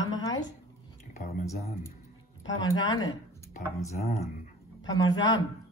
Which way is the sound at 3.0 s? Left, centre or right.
Centre.